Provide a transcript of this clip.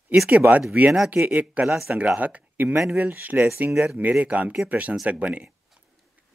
इसके बाद वियना के एक कला संग्राहक इमैनुअल श्लेसिंगर मेरे काम के प्रशंसक बने।